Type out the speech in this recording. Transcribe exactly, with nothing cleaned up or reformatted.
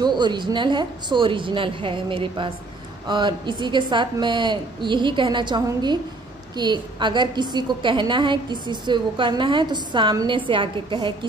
जो ओरिजिनल है so original है मेरे पास। और इसी के साथ मैं यही कहना चाहूँगी कि अगर किसी को कहना है, किसी से वो करना है तो सामने से आके कहे।